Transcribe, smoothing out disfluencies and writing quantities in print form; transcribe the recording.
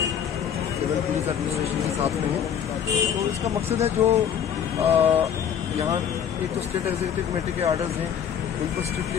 Civil police administration के साथ में है। तो इसका मकसद है जो यहाँ एक तो state executive committee के आर्डर्स हैं, उनको स्ट्रिक्टली।